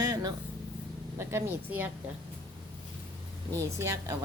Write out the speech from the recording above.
เนาะ แล้วก็มีเชือกจ้ะ มีเชือกเอา